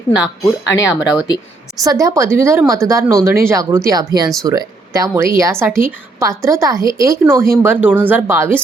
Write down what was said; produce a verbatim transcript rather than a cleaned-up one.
नागपूर आणि अमरावती. सध्या पदवीधर मतदार नोंदणी जागृती अभियान सुरू आहे. त्यामुळे यासाठी पात्रता आहे एक नोव्हेंबर दोन हजार बावीस.